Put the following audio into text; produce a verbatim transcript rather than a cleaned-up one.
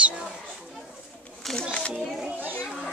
Let's see.